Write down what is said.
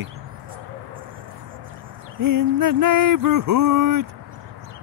In the neighborhood.